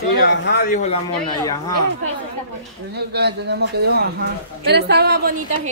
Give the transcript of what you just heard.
Y ajá, dijo la mona, y ajá. Lo único que tenemos que dijo ajá. Pero estaba bonita.